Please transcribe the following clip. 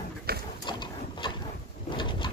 (no speech)